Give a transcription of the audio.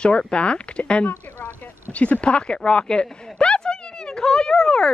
Short-backed and pocket rocket. She's a pocket rocket. That's what you need to call your horse.